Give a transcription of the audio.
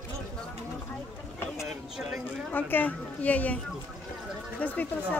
Okay, yeah. Those people sell.